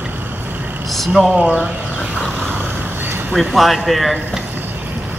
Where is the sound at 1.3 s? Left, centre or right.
Centre.